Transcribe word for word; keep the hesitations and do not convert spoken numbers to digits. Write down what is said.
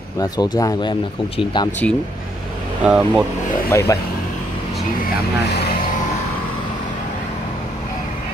Và số thứ hai của em là không chín tám chín một bảy bảy chín tám hai.